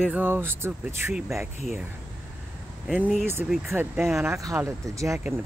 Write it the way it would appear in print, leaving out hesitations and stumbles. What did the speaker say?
Big old stupid tree back here. It needs to be cut down. I call it the Jack in the